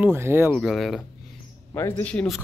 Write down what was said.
No relo, galera. Mas deixei nos